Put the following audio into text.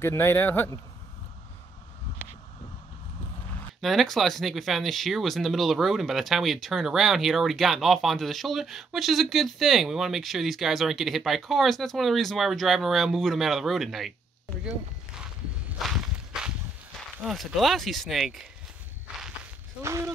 Good night out hunting. Now, the next glossy snake we found this year was in the middle of the road, and by the time we had turned around, he had already gotten off onto the shoulder, which is a good thing. We want to make sure these guys aren't getting hit by cars, and that's one of the reasons why we're driving around, moving them out of the road at night. There we go. Oh, it's a glossy snake. It's a little